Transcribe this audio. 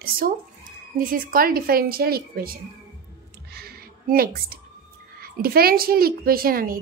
So this is called differential equation. Next, differential equation అనేది.